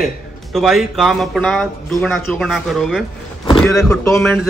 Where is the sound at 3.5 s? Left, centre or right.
Centre.